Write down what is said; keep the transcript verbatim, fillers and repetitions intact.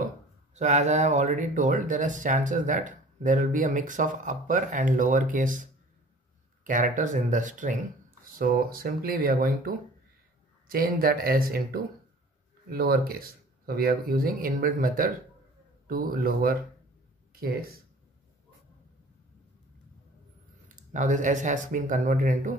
So as I have already told, there is chances that there will be a mix of upper and lower case characters in the string. So simply we are going to change that S into lowercase. So we are using inbuilt method to lower case. Now this S has been converted into